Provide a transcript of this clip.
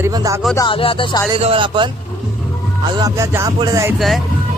तरी पण दाखवतो. आलोय आता शाळेजवळ आपण. अजून आपल्याला जाम पुढे जायचं आहे.